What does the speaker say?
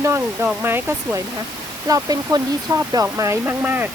น้องดอกไม้ก็สวยนะคะ เราเป็นคนที่ชอบดอกไม้มากๆ